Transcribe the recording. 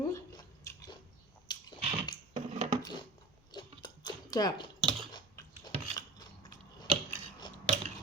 แซ่บ